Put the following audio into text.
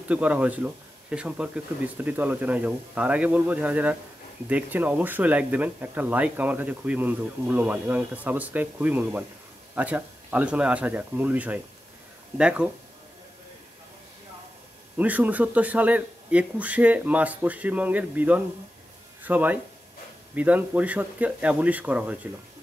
করা হয়েছিল সে সম্পর্কে একটু বিস্তারিত আলোচনায় যাব। তার আগে বলবো, যারা যারা দেখছেন অবশ্যই লাইক দেবেন, একটা লাইক আমার কাছে খুবই মূল্যবান এবং একটা সাবস্ক্রাইব খুবই মূল্যবান। আচ্ছা, আলোচনায় আসা যাক মূল বিষয়ে। দেখো, 1969 সালের 21শে মার্চ পশ্চিমবঙ্গের বিধানসভায় বিধান পরিষদকে অ্যাবলিশ করা হয়েছিল।